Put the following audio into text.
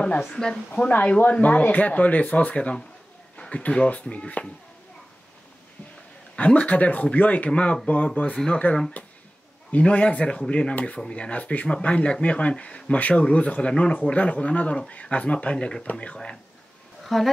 است. بله. خون حیوان با واقعیت حال احساس کردم که تو راست می‌گفتی. اما قدر خوبیایی که ما با اینا کردم، اینا یک ذره خوبی رو نمی‌فهمیدن. از پیش ما 5 لک می‌خواین، ما شو روز خدا نان خوردن خدا ندارم، از ما 5 لک روپه می‌خواین. خاله.